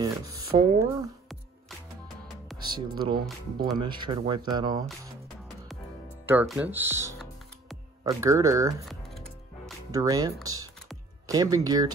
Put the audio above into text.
And 4. I see a little blemish, try to wipe that off. Darkness, a Gurdurr, Durant, Camping Gear.